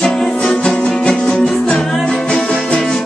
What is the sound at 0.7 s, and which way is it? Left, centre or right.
Music, centre.